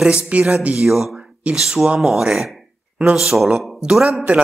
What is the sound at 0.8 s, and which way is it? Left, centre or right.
Speech, centre.